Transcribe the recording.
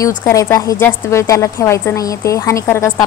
Use करायचं आहे. जास्त वेळ त्याला ठेवायचं नाही आहे, ते हानिकारक असतं.